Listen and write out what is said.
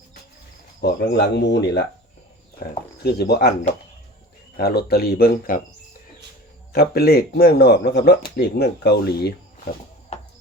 ออกหลังๆหมู่นี่ละ คือสิบ่อั้นดอก หาลอตเตอรี่เบิ่งครับ ครับเป็นเลขเมืองนอกเนาะครับเนาะเลขเมืองเกาหลีครับ